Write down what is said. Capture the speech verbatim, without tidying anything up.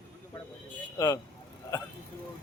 ಹಾಂ.